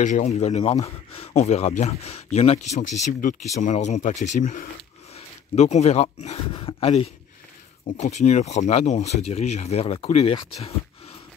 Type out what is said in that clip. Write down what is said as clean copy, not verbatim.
Géants du Val-de-Marne. On verra bien. Il y en a qui sont accessibles, d'autres qui sont malheureusement pas accessibles. Donc on verra. Allez, on continue la promenade, on se dirige vers la coulée verte.